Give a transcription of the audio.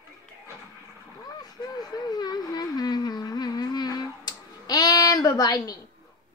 And bye-bye me.